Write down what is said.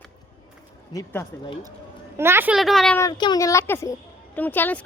নিপতাছে ভাই। না, আসলে তোমার আমার কেমন যেন লাগতেছে। তুমি চ্যালেঞ্জ।